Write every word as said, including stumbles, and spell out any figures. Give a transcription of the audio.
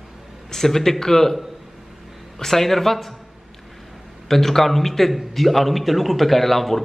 Se vede că s-a enervat. Pentru că anumite, anumite lucruri pe care le-am vorbit